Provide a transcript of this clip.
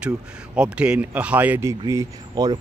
To obtain a higher degree or a